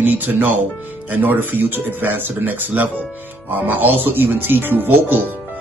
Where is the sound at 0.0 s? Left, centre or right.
Right.